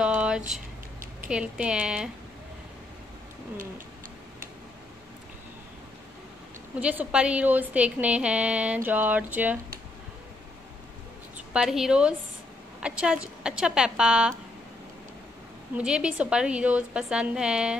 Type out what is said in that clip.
George खेलते हैं। मुझे सुपर हीरोज़ देखने हैं जॉर्ज। Super heroes? अच्छा अच्छा पेपा, मुझे भी सुपर हीरोज़ पसंद हैं।